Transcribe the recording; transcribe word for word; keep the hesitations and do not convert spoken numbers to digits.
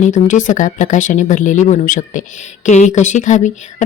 आणि तुमची सकाळ प्रकाशाने भरलेली बनवू शकते. केळी कशी खावी?